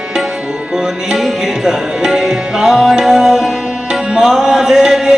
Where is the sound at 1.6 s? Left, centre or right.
Centre.